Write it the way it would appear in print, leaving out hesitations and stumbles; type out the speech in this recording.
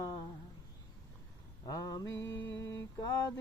আমি কাঁদি।